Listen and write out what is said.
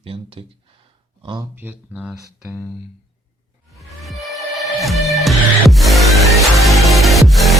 Piątek o 15.